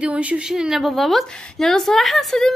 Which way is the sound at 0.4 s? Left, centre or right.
Centre.